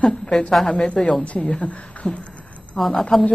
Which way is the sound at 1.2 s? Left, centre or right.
Left.